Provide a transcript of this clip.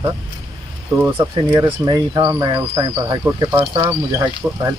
था। तो सबसे नियरेस्ट मैं ही था। मैं उस टाइम पर हाई कोर्ट के पास था। मुझे हाई कोर्ट।